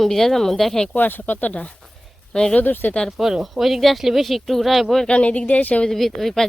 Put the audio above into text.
ভিজা যাবো, দেখাই কুয়াশা কতটা, মানে রোদ উঠছে তারপরও। ওই দিক দিয়ে আসলে বেশি একটু উড়াইবো, কারণ এদিক দিয়ে এসে ওই পাশ।